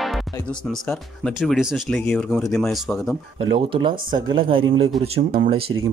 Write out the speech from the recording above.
Hi ദോസ്ത്, നമസ്കാർ. മറ്റൊരു video സെഷനിലേക്ക് ഏവർക്കും ഹൃദ്യമായ സ്വാഗതം. ലോകത്തുള്ള സകല കാര്യങ്ങളെക്കുറിച്ചും നമ്മളെ ശരിക്കും